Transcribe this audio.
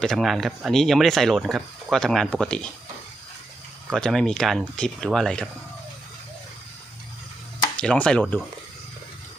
ไปทำงานครับ อันนี้ยังไม่ได้ใส่โหลดนะครับ ก็ทำงานปกติ ก็จะไม่มีการทิปหรือว่าอะไรครับ เดี๋ยวลองใส่โหลดดู